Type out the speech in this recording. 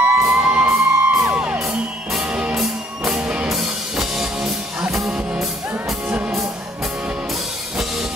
I've opened the door.